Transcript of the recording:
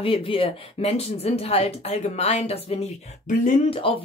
Wir Menschen sind halt allgemein, dass wir nicht blind auf